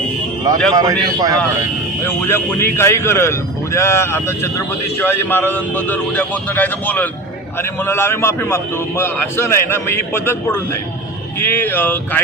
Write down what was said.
उद्या कोणी लात मारायची, पाया पडायचं. म्हणजे उद्या कोणी काही करल, उद्या आता छत्रपती शिवाजी महाराजांबद्दल उद्या कोणतं काय तर बोलल आणि म्हणाल आम्ही माफी मागतो, मग असं नाही ना. मग ही पद्धत पडून जाईल की काही.